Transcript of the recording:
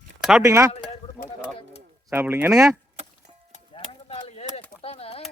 சாப்பிட்டீங்களா? சாப்பிடலீங்க. என்னங்க?